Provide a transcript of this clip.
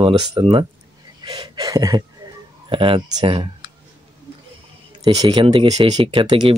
তোমার ওস্তাদ না? আচ্ছা, তো সেখান থেকে সেই শিক্ষা থেকেই।